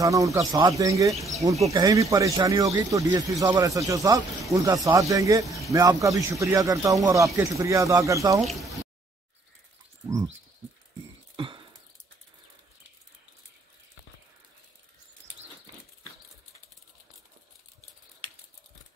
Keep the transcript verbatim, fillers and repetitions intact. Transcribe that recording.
थाना उनका साथ देंगे। उनको कहीं भी परेशानी होगी तो D S P साहब और S H O साहब उनका साथ देंगे। मैं आपका भी शुक्रिया करता हूं और आपके शुक्रिया अदा करता हूं।